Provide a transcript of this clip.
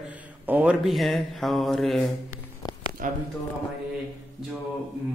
और भी है। और अभी तो हमारे जो।